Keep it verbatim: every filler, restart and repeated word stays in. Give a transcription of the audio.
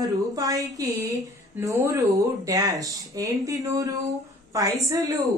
రూపాయికి నూరు డాష్. ఏంటి నూరు? పైసలు.